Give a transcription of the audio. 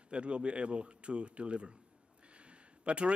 that we'll be able to deliver. But to